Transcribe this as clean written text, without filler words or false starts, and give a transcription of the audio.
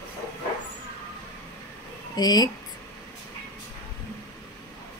एक.